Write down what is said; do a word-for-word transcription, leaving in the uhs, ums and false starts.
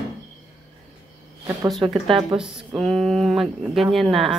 Tapos pagkatapos kung mag, ganyan na.